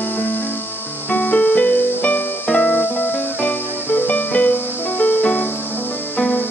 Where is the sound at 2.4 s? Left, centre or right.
Centre.